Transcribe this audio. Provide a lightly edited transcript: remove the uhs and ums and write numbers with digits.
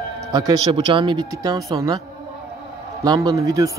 Arkadaşlar bu cami bittikten sonra lambanın videosunu